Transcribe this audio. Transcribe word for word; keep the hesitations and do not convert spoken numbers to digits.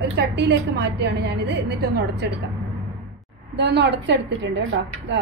ഒരു ചട്ടിയിലേക്ക് മാറ്റുകയാണ് ഞാനിത്. എന്നിട്ടൊന്ന് ഉടച്ചെടുക്കാം. ഇതൊന്ന് ഉടച്ചെടുത്തിട്ടുണ്ട് കേട്ടോ.